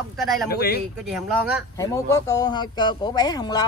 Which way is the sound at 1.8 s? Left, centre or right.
Centre.